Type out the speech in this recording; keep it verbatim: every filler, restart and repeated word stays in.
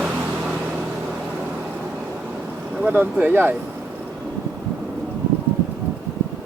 นึกว่าโดนเสือใหญ่